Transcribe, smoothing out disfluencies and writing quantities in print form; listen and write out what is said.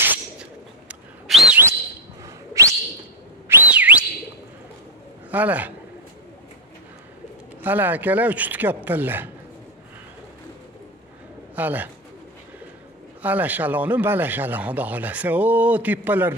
Ana. Ana akalar uchdi kaptarlar. Ana. Ana shaloni, mana shalon, xudo xolasa. O tepalarda.